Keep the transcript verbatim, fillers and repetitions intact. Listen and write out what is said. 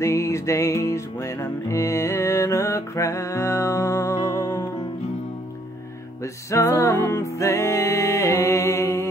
These days when I'm in a crowd, but something.